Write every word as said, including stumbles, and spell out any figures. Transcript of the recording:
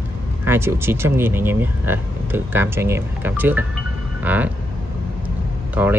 hai triệu chín trăm nghìn anh em nhé. Đây, em thử cam cho anh em, cam trước này. Đấy. To lên.